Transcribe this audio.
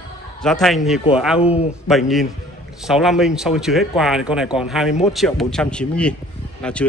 Giá thành thì của AU 7000 65 inch sau khi trừ hết quà thì con này còn 21.490.000 là trừ.